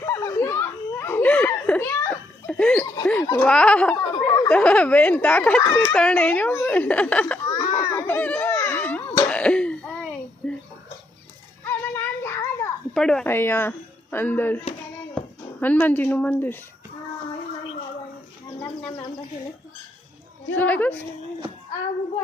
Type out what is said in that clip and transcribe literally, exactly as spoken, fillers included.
વાહ, તમે બેન તાકાત છે ત્રણેયનો. પડવા અહીંયા અંદર હનુમાનજીનું મંદિર છે. શું લાગ્યું?